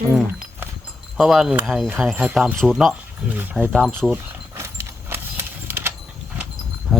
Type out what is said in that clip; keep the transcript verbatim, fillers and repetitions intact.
อืม เพราะว่านี่ให้ให้ให้ตามสูตรเนาะ อืม ให้ตามสูตร ให้